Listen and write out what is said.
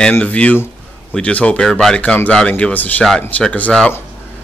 And the view. We just hope everybody comes out and give us a shot and check us out.